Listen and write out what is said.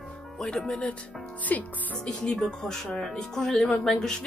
Wait a minute. Six. Ich liebe Kuscheln. Ich kuschel immer mit meinen Geschwistern.